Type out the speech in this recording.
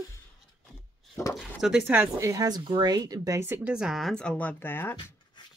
So this has great basic designs. I love that.